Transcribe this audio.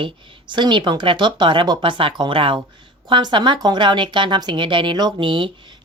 ซึ่งมีผลกระทบต่อระบบประสาทของเรา ความสามารถของเราในการทำสิ่งใดๆในโลกนี้